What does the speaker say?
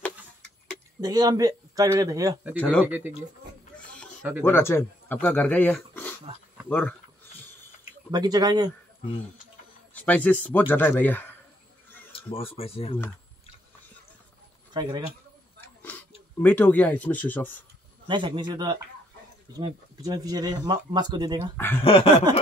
देखिएगा, हम भी ट्राई करके देखिएगा। चलो। ठीक है, ठीक है। बहुत अच्छा है, आपका घर का ही है। और बगीचे का ही है। स्पाइसेस बहुत ज़्यादा है भैया। बहुत स्पाइसी है। ट्राई करेगा। मीट हो गया इसमें स्विच ऑफ। नहीं सकने से तो इसमें पीछे में पीछे मास्क को दे देगा।